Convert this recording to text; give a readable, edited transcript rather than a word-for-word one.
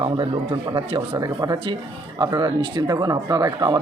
আমাদের লোকজন পাঠাচ্ছি, অফিসারকে পাঠাচ্ছি। আপনারা নিশ্চিন্ত থাকুন, আপনারা একটু আমাদের।